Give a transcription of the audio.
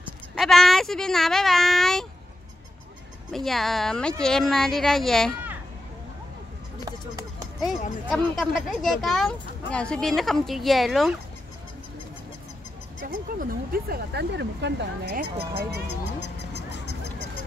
Bye bye Subin à, bye bye. Bây giờ mấy chị em đi ra về. Ê, cầm bịch để về con. Nhà Subin nó không chịu về luôn. 홍콩은 너무 비싸가 딴 데를 못 간다네. 그 가이드는.